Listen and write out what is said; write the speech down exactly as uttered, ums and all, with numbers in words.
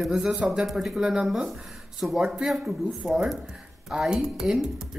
Divisors of that particular number. So what we have to do, for I in